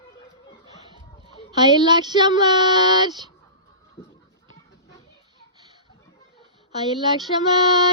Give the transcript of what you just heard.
Hayırlı akşamlar. Hayırlı akşamlar.